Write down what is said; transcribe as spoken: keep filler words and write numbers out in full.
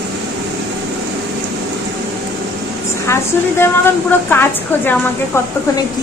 শাশুড়িদের মতন পুরো কাজ খোঁজে আমাকে কতক্ষণে কি।